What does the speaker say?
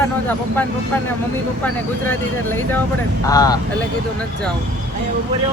નહોતા, પપ્પાને મમ્મી પપ્પાને ગુજરાતી છે એટલે લઈ જવા પડે ને. એટલે કીધું નથી જાવું.